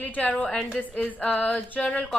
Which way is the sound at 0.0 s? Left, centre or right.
Left.